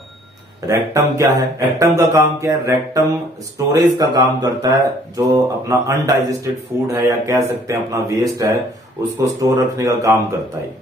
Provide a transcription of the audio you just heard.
Rectum क्या है? Rectum का काम क्या है? रेक्टम स्टोरेज का काम करता है, जो अपना अनडाइजेस्टेड फूड है या कह सकते हैं अपना वेस्ट है, उसको स्टोर रखने का काम करता है।